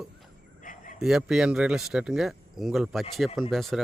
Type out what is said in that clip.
ABN real எஸ்டேட்டுங்க. உங்கள் பச்சையப்பன் பேசுகிற.